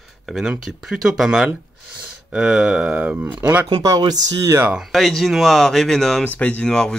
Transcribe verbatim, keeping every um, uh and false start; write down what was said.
La Venom qui est plutôt pas mal. Euh, on la compare aussi à Spidey Noir et Venom. Spidey Noir, vous